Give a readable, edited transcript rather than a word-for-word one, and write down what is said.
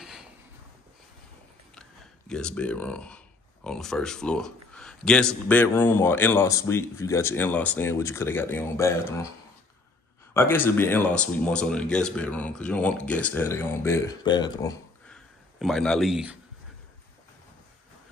Guest bedroom on the first floor. Guest bedroom or in-law suite if you got your in-law staying with you, because they got their own bathroom. I guess it'd be an in-law suite more so than a guest bedroom, because you don't want the guests to have their own bathroom. They might not leave.